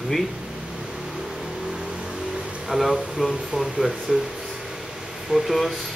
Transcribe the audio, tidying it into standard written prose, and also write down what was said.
Agree. Allow clone phone to access photos.